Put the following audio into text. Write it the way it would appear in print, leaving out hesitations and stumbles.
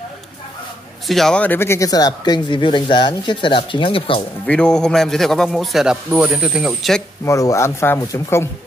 Xin chào các bác đến với kênh xe đạp, kênh review đánh giá những chiếc xe đạp chính hãng nhập khẩu. Video hôm nay em giới thiệu các bác mẫu xe đạp đua đến từ thương hiệu Trek, model Alpha 1.0.